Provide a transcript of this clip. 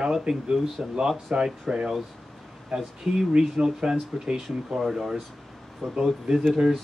Galloping Goose and Lochside Trails as key regional transportation corridors for both visitors